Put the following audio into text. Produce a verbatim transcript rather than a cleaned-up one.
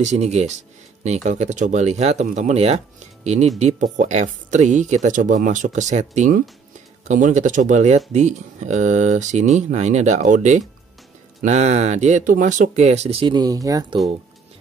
Di sini guys. Nih kalau kita coba lihat teman-teman ya, ini di Poco F tiga kita coba masuk ke setting, kemudian kita coba lihat di eh, sini. Nah, ini ada A O D. Nah, dia itu masuk guys di sini ya tuh.